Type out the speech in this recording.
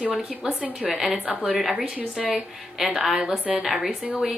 You want to keep listening to it, and it's uploaded every Tuesday, and I listen every single week.